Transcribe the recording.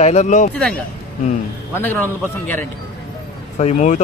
ట్రైలర్లో ఖచ్చితంగా 100కి 200% guarantee. So ఈ మూవీతో.